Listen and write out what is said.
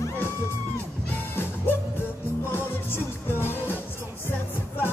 Looking for the truth, girl. It's gonna satisfy.